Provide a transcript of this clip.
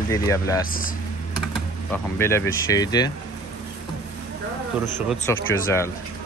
Əldə eləyə bilərsiniz. Baxın, belə bir şeydir. Duruşuğu çox gözəldir.